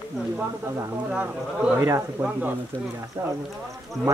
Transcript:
अब हाम्रो भइरहेछ, प्रक्रियामा चलिरहेछ। अब।